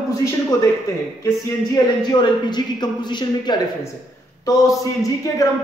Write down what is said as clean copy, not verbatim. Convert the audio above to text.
Composition को देखते हैं कि सीएनजी, एलएनजी और एलपीजी की कंपोजिशन में क्या डिफरेंस है। तो सीएनजी के अगर हम